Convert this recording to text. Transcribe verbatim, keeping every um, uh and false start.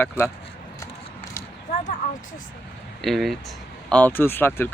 Sakla. Zaten altı ıslak. Evet. Altı ıslaktır.